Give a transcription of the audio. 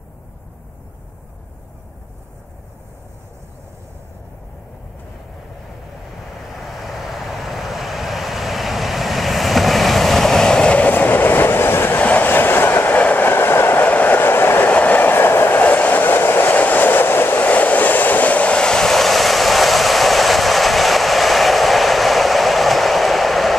(no speech)